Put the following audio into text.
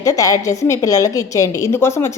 అయితే తయారు చేసి మీ పిల్లలకి ఇచ్చేయండి. ఇందుకోసం.